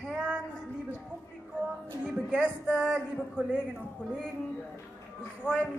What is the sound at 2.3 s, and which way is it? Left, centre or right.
Speech, centre.